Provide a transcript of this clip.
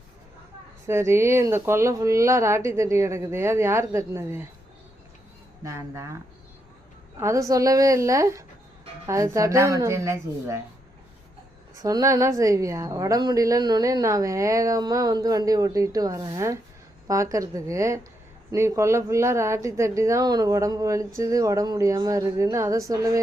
சரி, இந்த கொல்லை ஃபுல்லாக ராட்டி தட்டி கிடக்குதே, அது யார் தட்டினது? நான் தான். அதை சொல்லவே இல்லை. அது தட்ட மட்டும் என்ன செய்வ? சொன்னால் என்ன செய்வியா? உடம்பு முடியலன்னொடனே நான் வேகமாக வந்து வண்டி ஓட்டிக்கிட்டு வரேன் பார்க்கறதுக்கு. நீ கொல்லை ஃபுல்லாக ராட்டி தட்டி தான் உனக்கு உடம்பு வலிச்சுது, உடம்பு முடியாமல் இருக்குன்னு அதை சொல்லவே.